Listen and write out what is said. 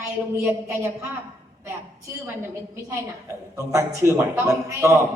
โรงเรียนกายภาพแบบชื่อมันเนี่ยไม่ใช่นะ ต้องตั้งชื่อใหม่ ต้องให้ แล้วก็